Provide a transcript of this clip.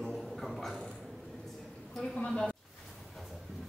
Kampanju. Koliko mandata?